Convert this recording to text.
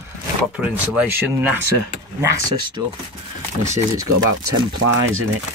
Proper insulation, NASA stuff. And it says it's got about 10 plies in it.